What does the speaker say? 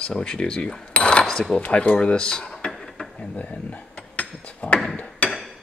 So what you do is you stick a little pipe over this, and then let's find.